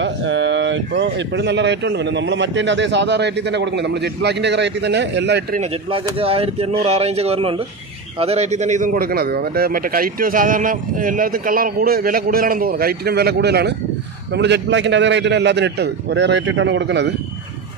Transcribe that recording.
ഇപ്പോഴും നല്ല റേറ്റ് ഉണ്ട്. പിന്നെ നമ്മൾ മറ്റേ അതേ സാധാ റേറ്റിൽ തന്നെ കൊടുക്കുന്നത്. നമ്മൾ ജെറ്റ് ബ്ലാക്കിന്റെ ഒക്കെ റേറ്റിൽ തന്നെ എല്ലാം ഇട്ടിരിക്കുന്നത്. ജെറ്റ് ബ്ലാക്കൊക്കെ 1800 ആ റേഞ്ചൊക്കെ വരുന്നുണ്ട്. അതേ റേറ്റിൽ തന്നെ ഇതും കൊടുക്കുന്നത്. എന്നിട്ട് മറ്റേ കൈറ്റ് സാധാരണ എല്ലായിടത്തും കളർ വില കൂടുതലാണെന്ന് തോന്നുന്നു. കൈറ്റിനും വില കൂടുതലാണ്. നമ്മൾ ജെറ്റ് ബ്ലാക്കിന്റെ അതേ റേറ്റിന് എല്ലാത്തിനും ഇട്ടത്, ഒരേ റേറ്റ് ഇട്ടാണ് കൊടുക്കുന്നത്.